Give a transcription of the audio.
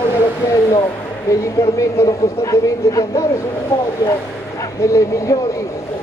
All'occhiello che gli permettono costantemente di andare sul podio nelle migliori.